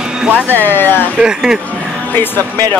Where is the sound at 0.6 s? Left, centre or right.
Left.